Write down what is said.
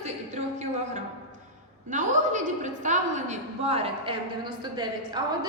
І 3 кг. На огляді представлені Barrett M99A1.